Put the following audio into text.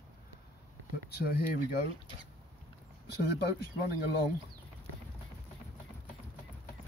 But here we go. So the boat's running along.